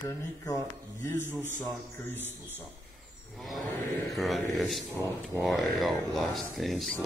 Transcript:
Mučenika Jezusa Kristusa. Kraljestvo Tvoje, vlast in.